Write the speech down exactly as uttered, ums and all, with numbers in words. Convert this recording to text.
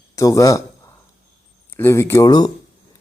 തുക ലഭിക്കുകയുള്ളൂ.